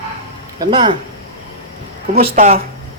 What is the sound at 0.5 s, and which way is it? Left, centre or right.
Speech, centre.